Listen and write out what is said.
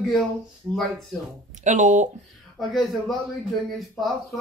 Girl Rachel. Hello. Okay, so what we're doing is 5.